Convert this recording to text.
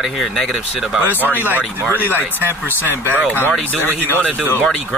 Of hearing negative shit about Marty, Marty, Marty. Really like 10% bad comments. Bro, Marty do what he want to do. Marty.